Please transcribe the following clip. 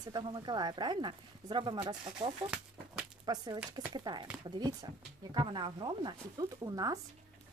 Святого Миколая, правильно? Зробимо розпаковку посилочки з Китаю. Подивіться, яка вона огромна. І тут у нас.